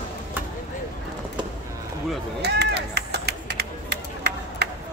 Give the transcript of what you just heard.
冇理由同樣時間㗎。